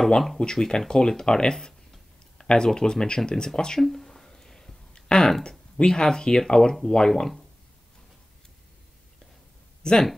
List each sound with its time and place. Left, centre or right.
0.4 s speech: centre
3.8 s a sound: centre
5.8 s speech: left
7.1 s speech: centre
9.8 s speech: centre